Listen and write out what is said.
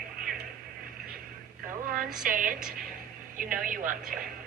Go on, say it. You know you want to.